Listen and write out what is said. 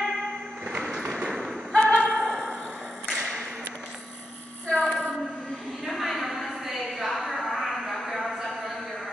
So, you know how I normally say drop your arm, drop your arm, stop throwing your arm.